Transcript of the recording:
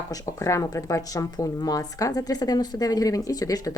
Також окремо придбати шампунь маска за 399 гривень і сюди ж додати.